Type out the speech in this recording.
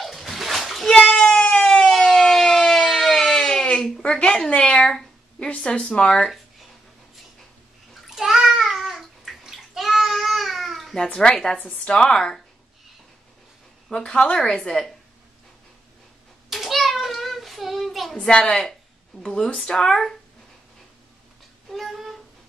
Yay! We're getting there. You're so smart. That's right, that's a star. What color is it? Is that a blue star? No.